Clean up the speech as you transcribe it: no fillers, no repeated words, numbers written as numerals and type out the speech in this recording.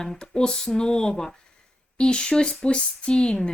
Основа і щось постійне.